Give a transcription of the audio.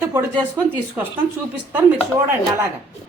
పొడి చేసుకొని తీసుకొస్తాను, చూపిస్తాను, మీరు చూడండి. అలాగా.